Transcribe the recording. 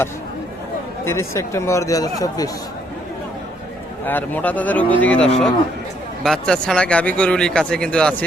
30 September 2024। আর মোটা তাদের উপযোগী দর্শক, বাচ্চা ছাড়া গাভী গরুগুলির কাছে কিন্তু আছে।